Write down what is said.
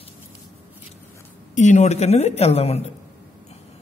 ఈ నోడ్కి అనేది వెళ్దామండి.